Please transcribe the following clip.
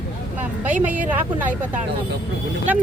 భయం అయ్యి రాకుండా అయిపోతా ఉన్నాం.